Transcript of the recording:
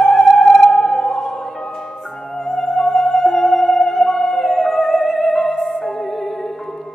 (no speech)